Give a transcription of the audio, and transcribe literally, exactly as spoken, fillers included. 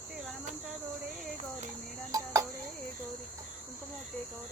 వనమంతా దోడే గౌరీ, మేడంతా దోడే గౌరీ, కుంకుమ గౌరీ.